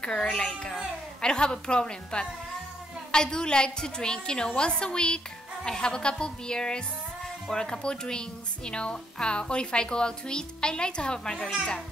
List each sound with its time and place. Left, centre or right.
0.2 s a woman's voice: centre